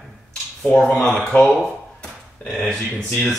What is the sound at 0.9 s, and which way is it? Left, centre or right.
Speech, centre.